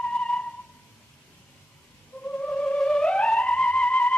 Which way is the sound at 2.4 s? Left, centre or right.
Centre.